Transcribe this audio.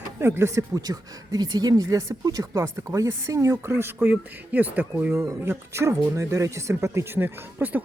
Ну, як для сипучих. Дивіться, ємність для сипучих пластикова є з синьою кришкою, є з такою, як червоною, до речі, симпатичною. Просто.